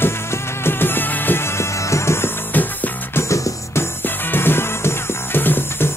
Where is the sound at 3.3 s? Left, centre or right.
Left.